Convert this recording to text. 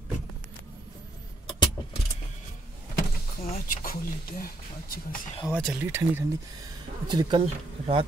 कांच खोल लेते हैं, अच्छी खासी हवा चल रही है ठंडी ठंडी। एक्चुअली कल रात।